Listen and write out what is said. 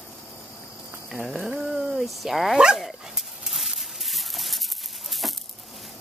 Oh, Charlotte.